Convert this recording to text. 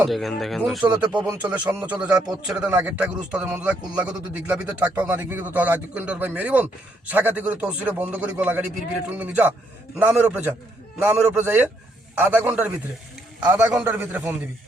দেখেন দেখেন গুণ চলাতে পবন চলে, স্বর্ণ চলে যায়, পথ ছেড়ে দেন আগের ঠাকুর উস্তাদের মন্দ যায়, কুল্লাগত তুই দিগলাবিতে টাক পাও না দিগলি তো রাজকুণ্ডর ভাই মেরিবন শাখাতি করে তসিরে বন্ধ করি গলাগাড়ি পিড় পিড়ে টুন্ডুনি যা নামের ওপরে যা, নামের ওপরে যাইয়ে আধা ঘন্টার ভিতরে ফোন দিবি।